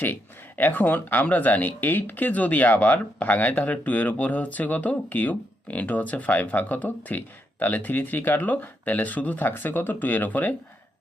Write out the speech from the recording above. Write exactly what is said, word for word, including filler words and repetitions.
এখন আমরা জানি এইটকে যদি আবার ভাঙাই তাহলে টু এর উপরে হচ্ছে কত কিউব ইন্টু হচ্ছে ফাইভ ভাগ কত থ্রি। তাহলে থ্রি থ্রি কাটলো, তাহলে শুধু থাকছে কত টু এর উপরে।